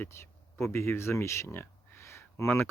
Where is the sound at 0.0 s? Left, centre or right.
Left.